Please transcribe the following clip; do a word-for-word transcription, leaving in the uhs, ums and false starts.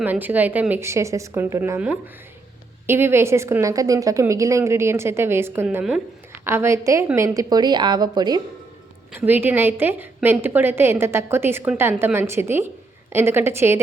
మంచిగా అయితే మిక్స్ చేసేసుకుంటున్నాము. ఇవి వేసేసుకున్నాక దీంట్లోకి మిగిలిన ఇంగ్రీడియంట్స్ అయితే వేసుకుందాము. అవైతే మెంతి పొడి, ఆవ పొడి. వీటినైతే మెంతి పొడి అయితే ఎంత తక్కువ తీసుకుంటే అంత మంచిది, ఎందుకంటే చేదు.